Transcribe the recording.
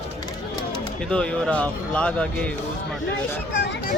ಇದು ಇವರ ಫ್ಲಾಗ್ ಆಗಿ ಯೂಸ್ ಮಾಡ್ತಿದ್ದಾರೆ.